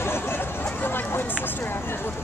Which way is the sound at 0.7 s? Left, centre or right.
Left.